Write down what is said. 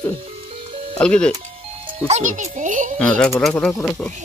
আলগি দে। হ্যাঁ, রাখো রাখো রাখো রাখো।